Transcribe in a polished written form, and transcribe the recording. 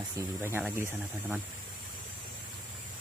Masih banyak lagi di sana teman-teman.